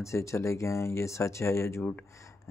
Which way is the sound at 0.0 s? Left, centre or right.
Left.